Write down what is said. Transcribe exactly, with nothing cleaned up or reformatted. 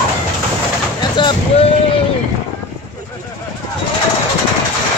Hands up! Woo!